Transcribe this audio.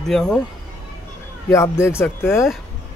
दिया हो। ये आप देख सकते हैं।